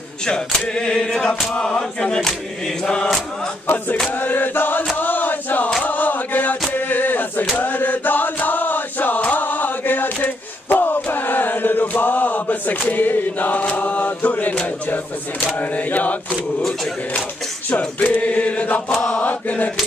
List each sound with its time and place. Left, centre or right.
0.2 s chant: centre
3.6 s mantra: left
4.9 s chant: left
6.7 s a sound: left
7.5 s chant: left
15.4 s mantra: left
17.6 s choir: left
18.9 s mantra: left